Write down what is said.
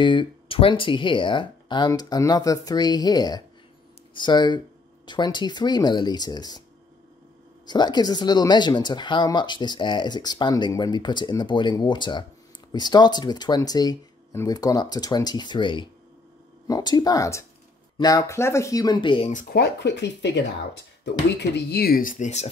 20 here and another 3 here. So 23 millilitres. So that gives us a little measurement of how much this air is expanding when we put it in the boiling water. We started with 20 and we've gone up to 23. Not too bad. Now, clever human beings quite quickly figured out that we could use this